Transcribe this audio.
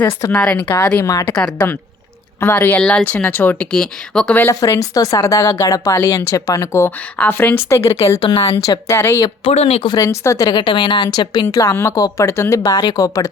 చేస్తున్నారని కాదు ఈ మాటకు అర్థం. వారు వెళ్ళాల్సిన చోటికి, ఒకవేళ ఫ్రెండ్స్తో సరదాగా గడపాలి అని చెప్పి అనుకో, ఆ ఫ్రెండ్స్ దగ్గరికి వెళ్తున్నా అని చెప్తే, అరే ఎప్పుడు నీకు ఫ్రెండ్స్తో తిరగటమేనా అని చెప్పి ఇంట్లో అమ్మ కోప్పడుతుంది, భార్య కోప్పడుతుంది.